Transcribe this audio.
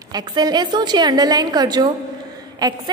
Excel એ શું છે? Underline કરજો. એક્સેલ.